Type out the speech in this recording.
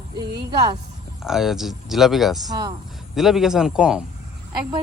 এই গাছ। জিলাপি গাছ। হ্যাঁ। জিলাপি গাছ এখন কম। একবার।